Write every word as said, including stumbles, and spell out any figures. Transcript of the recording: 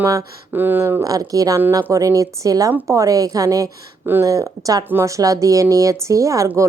আর কি রান্না করে নিচ্ছিলাম। পরে এখানে চাট মশলা দিয়ে নিয়েছি আর গোল।